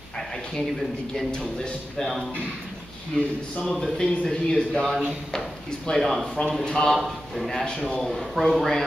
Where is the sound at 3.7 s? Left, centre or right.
Centre.